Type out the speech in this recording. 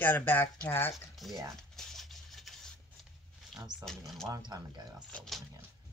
Got a backpack. Yeah. I sold him a long time ago. I sold one of him.